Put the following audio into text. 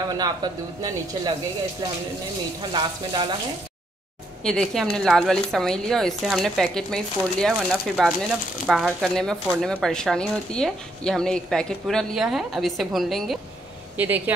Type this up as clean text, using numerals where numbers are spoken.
वरना आपका दूध ना नीचे लगेगा, इसलिए हमने मीठा लास्ट में डाला है। ये देखिए हमने लाल वाली सेवई लिया और इसे हमने पैकेट में ही फोड़ लिया, वरना फिर बाद में ना बाहर करने में फोड़ने में परेशानी होती है। ये हमने एक पैकेट पूरा लिया है। अब इसे भून लेंगे। ये देखिए।